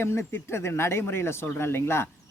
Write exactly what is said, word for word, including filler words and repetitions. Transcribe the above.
திட்டுறது நடைமுறையில் சொல்கிறேன் இல்லைங்களா?